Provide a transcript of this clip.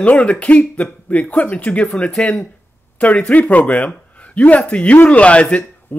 In order to keep the equipment you get from the 1033 program, you have to utilize it.